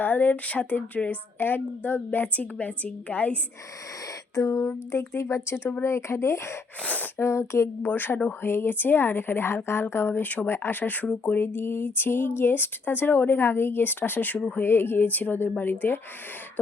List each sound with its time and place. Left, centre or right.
0.0 s a woman's voice: left
4.4 s a sound: left
4.9 s speech: left
6.8 s a woman's voice: left
7.2 s speech: left
7.8 s speech: left